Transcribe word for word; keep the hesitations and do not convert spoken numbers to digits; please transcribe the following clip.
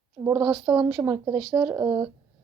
Bu arada hastalanmışım arkadaşlar. Ee,